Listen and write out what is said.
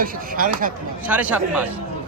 7.5 মাস। 7.5 মাস।